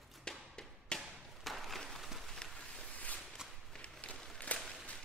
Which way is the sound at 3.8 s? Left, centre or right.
Left.